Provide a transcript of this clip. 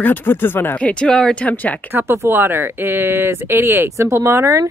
Forgot to put this one out. Okay, 2-hour temp check. Cup of water is 88. Simple Modern,